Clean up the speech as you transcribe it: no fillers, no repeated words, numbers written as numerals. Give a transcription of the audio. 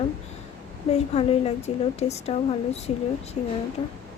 বেশ ভালোই লাগছিল, টেস্টটাও ভালো ছিল সিঙ্গারাটা।